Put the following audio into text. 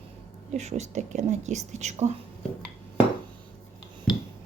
І щось таке на тістечко.